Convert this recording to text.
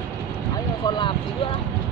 Ayo kon lagi lah.